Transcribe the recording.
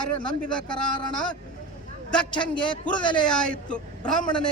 ನಂಬಿದ ಕರಾರಣ ದಕ್ಷಂಗೆ ಕುರುದಲೆಯಾಯಿತು. ಬ್ರಾಹ್ಮಣನೇ.